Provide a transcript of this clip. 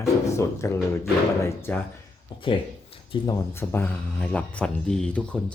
สดๆกันเลยเหยียบอะไรจ๊ะ โอเค ที่นอนสบายหลับฝันดีทุกคน